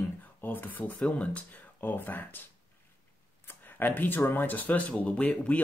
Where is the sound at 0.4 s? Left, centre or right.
Left.